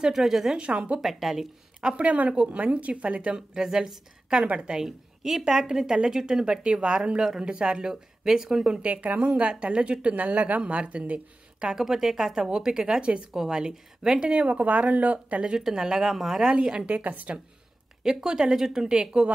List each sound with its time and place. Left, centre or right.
0.1 s speech: centre
0.6 s a woman's voice: right
1.0 s speech: centre
1.8 s speech: right
2.0 s a woman's voice: right
4.8 s speech: centre
6.4 s a woman's voice: right
8.8 s a woman's voice: right
11.7 s a woman's voice: centre; by 15.4 s right
15.7 s speech: centre
16.5 s a woman's voice: right
18.2 s speech: centre